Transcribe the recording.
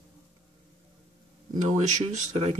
No issues that I can.